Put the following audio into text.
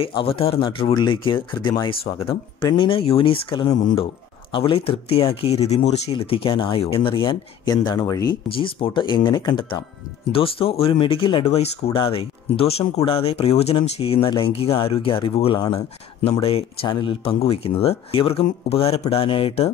അവതാർ നാട്ടുകളിലേക്ക് ഹൃദ്യമായ സ്വാഗതം. പെണ്ണിന് യോനീസ്ഖലനമുണ്ടോ? അവളെ തൃപ്തിയാക്കി രതിമൂർച്ചയിലെത്തിക്കാനായോ എന്നറിയാൻ എന്താണ് വഴി? ജി സ്പോട്ട് എങ്ങനെ കണ്ടെത്താം? ദോസ്തോ, ഒരു മെഡിക്കൽ അഡ്വൈസ് കൂടാതെ ദോഷം കൂടാതെ പ്രയോജനം ചെയ്യുന്ന ലൈംഗിക ആരോഗ്യ അറിവുകളാണ് നമ്മുടെ ചാനലിൽ പങ്കുവയ്ക്കുന്നത്. ഏവർക്കും ഉപകാരപ്പെടാനായിട്ട്.